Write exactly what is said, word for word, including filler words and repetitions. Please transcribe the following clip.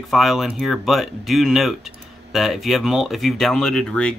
File in here, but do note that if you have mul- if you've downloaded rig